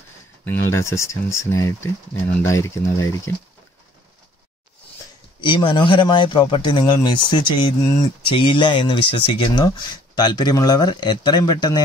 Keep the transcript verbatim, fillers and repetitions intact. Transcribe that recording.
നിങ്ങളുടെ അസിസ്റ്റൻസിനായിട്ട് ഞാൻ ഉണ്ടായിരിക്കുന്നതായിരിക്കും. ഈ മനോഹരമായ പ്രോപ്പർട്ടി നിങ്ങൾ മിസ് ചെയ്യില്ല എന്ന് വിശ്വസിക്കുന്നു. താല്പര്യമുള്ളവർ എത്രയും പെട്ടെന്ന്.